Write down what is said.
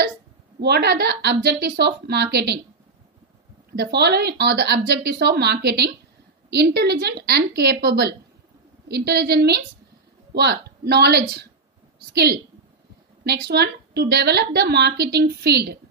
What are the objectives of marketing? The following are the objectives of marketing. Intelligent and capable. Intelligent means what? Knowledge, skill. Next one, to develop the marketing field.